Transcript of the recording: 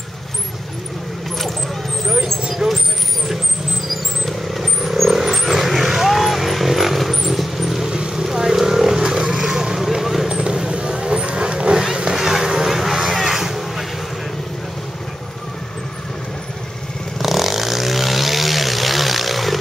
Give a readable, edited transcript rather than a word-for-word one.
ライン違うし。